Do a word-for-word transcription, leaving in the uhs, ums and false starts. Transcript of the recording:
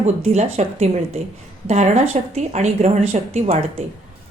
बुद्धीला शक्ती मिळते. धारणाशक्ती आणि ग्रहणशक्ती वाढते.